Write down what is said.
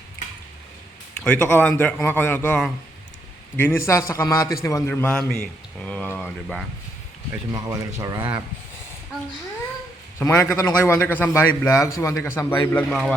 O ito ka Wonder, kumakain na to. Ginisa sa kamatis ni Wonder Mommy. Oh, di ba? Ay siya mga ka-Wonder, sarap. Anghang. Sa mga nagtatanong kay Wonder Kasambahay Vlog, si Wonder Kasambahay Vlog mga.